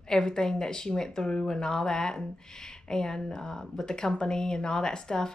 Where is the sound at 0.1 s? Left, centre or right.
Left.